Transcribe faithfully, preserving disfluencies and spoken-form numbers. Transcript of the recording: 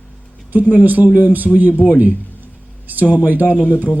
Тут ми висловлюємо свої болі. З цього майдану ми проводимо.